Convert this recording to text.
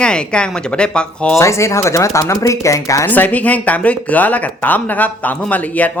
ง่ายๆ ก้างมันจะบ่ได้ปักคอ ใส่เสร็จเฮาก็จะมาตำน้ำพริกแก๋งกั๋น ใส่พริกแห้งตามด้วยเกลือแล้วก็ตำนะครับ ตำหื้อมันละเอียด พ